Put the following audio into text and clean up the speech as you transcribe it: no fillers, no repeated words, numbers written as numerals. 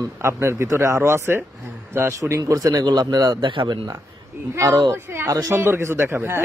আপনার ভিতরে আরো আছে, যা শুটিং করছেন এগুলো আপনারা দেখাবেন না, আরো সুন্দর কিছু দেখাবেন।